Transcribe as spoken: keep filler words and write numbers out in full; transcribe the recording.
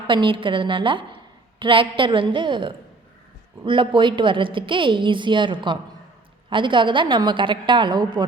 பண்ணியிருக்கிறதுனால tractor வந்து உள்ளே போயிட்டு வர்றதுக்கு ஈஸியாக இருக்கும். அதுக்காக தான் நம்ம கரெக்டாக அளவு போடுறோம்.